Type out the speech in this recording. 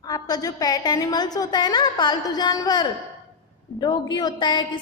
आपका जो pet animals होता है ना, पालतू जानवर, डॉगी होता है।